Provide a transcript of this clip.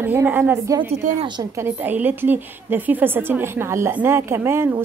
هنا أنا رجعت تاني عشان كانت قايلت لي ده في فساتين إحنا علقناها كمان.